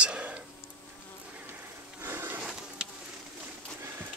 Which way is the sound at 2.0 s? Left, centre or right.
Right.